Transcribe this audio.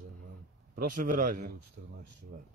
Proszę wyraźnie. 14 lat.